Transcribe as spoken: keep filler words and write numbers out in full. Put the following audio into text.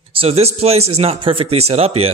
So this place is not perfectly set up yet.